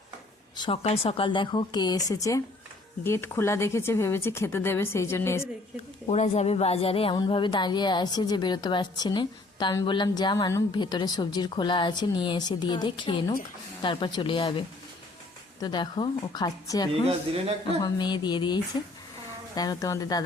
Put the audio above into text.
সকাল সকাল দেখো কে এসেছে, গেট খোলা দেখেছে, ভেবেছে খেতে দেবে, সেই জন্য ওরা যাবে বাজারে, এমনভাবে দাঁড়িয়ে আছে যে বেরোতে পারছে না। তো আমি বললাম যা মানু, ভেতরে সবজির খোলা আছে, নিয়ে এসে দিয়ে দে, খেয়ে নুক, তারপর চলে যাবে। তো দেখো ও খাচ্ছে এখন, আমার মেয়ে দিয়ে দিয়েছে। দেখো তোমাদের দাদা।